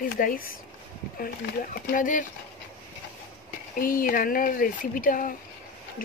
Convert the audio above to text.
Please guys, আপনাদের এই রান্নার রেসিপিটা।